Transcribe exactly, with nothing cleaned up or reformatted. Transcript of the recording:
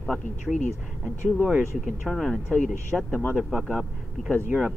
Fucking treaties, and two lawyers who can turn around and tell you to shut the motherfuck up because you're a